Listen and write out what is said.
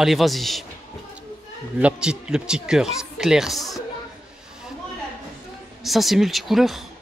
Allez, vas-y. Le petit cœur, Claire's. Ça, c'est multicouleur.